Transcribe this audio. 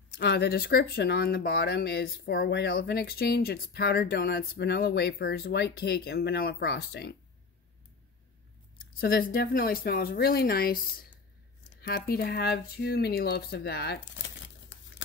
The description on the bottom is for White Elephant Exchange. It's powdered donuts, vanilla wafers, white cake, and vanilla frosting. So this definitely smells really nice. Happy to have two mini loaves of that.